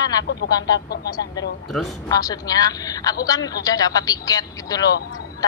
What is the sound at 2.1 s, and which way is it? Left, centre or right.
A woman's voice, left.